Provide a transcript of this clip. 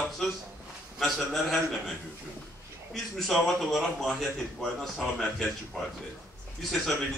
Məsələləri həll etmək mümkündür. Biz Müsavat olaraq mahiyyət etibarıyla sağ mərkəzçi partiyayıq. Biz hesab edirik.